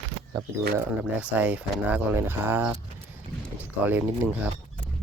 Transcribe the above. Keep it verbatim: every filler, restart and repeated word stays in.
เราไปดูแล้วอันดับแรกใส่ไฟหน้าก่อนเลยนะครับ มันจะก่อเร็วนิดนึงครับ